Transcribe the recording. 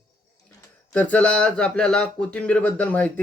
तर चला, आज आपल्याला कोथिंबीरबद्दल माहिती.